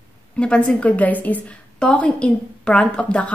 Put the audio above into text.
Napansin ko, guys, is talking in front of the